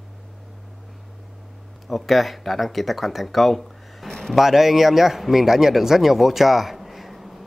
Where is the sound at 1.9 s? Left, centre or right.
Centre.